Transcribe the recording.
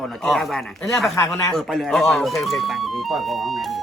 นะ ตี้หน้าบ้านน่ะ ไอ้เนี่ยไปขายก่อนนะ เออ ไปเลย เออ ไปเลย โอเค โอเค ไป นี่ป้อยของห้องน้ำ